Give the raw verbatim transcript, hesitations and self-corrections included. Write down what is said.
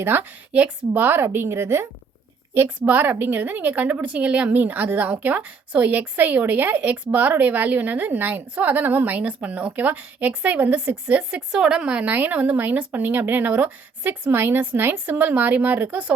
தான். எக்ஸ் பார் அப்படிங்கிறது எக்ஸ் பார் அப்படிங்கிறது நீங்கள் கண்டுபிடிச்சிங்க இல்லையா மீன், அதுதான், ஓகேவா? ஸோ எக்ஸ்ஐயோடைய எக்ஸ் பாருடைய வேல்யூ என்னது? நைன். ஸோ அதை நம்ம மைனஸ் பண்ணணும், ஓகேவா? எக்ஸ்ஐ வந்து சிக்ஸு, சிக்ஸோட ம நைனை வந்து மைனஸ் பண்ணீங்க அப்படின்னா என்ன வரும்? Six minus nine, symbol மாறி மாறி இருக்கும். ஸோ.